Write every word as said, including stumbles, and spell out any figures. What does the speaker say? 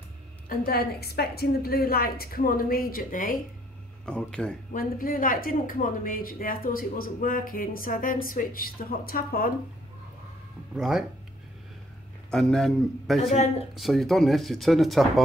And then expecting the blue light to come on immediately. Okay. When the blue light didn't come on immediately, I thought it wasn't working, so I then switched the hot tap on. Right. And then basically, And then so you've done this, you turn the tap on.